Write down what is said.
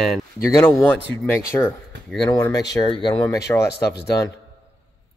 You're going to want to make sure. You're going to want to make sure. You're going to want to make sure all that stuff is done.